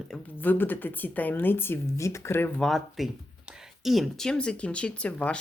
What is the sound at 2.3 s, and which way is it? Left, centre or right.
Speech, left.